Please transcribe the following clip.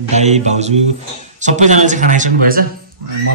दाई भाउजू सबैजना चाहिँ खाना खाइसक्नु भएछ।